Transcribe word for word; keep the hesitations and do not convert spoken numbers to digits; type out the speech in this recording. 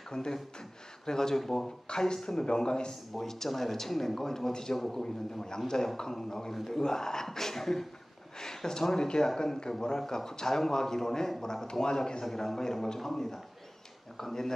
그런데 그래가지고 뭐 카이스트 명강이 뭐 있잖아요. 책 낸 거 이런 거 뒤져보고 있는데 뭐 양자역학 나오고 있는데 으아. 그래서 저는 이렇게 약간 그 뭐랄까 자연과학 이론의 뭐랄까 동화적 해석이라는 거 이런 걸 좀 합니다. 약간 옛날.